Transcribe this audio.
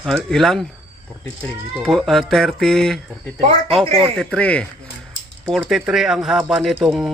Ilan? 43 ito. 30. 43. Oh, 43. 43 ang haba nitong.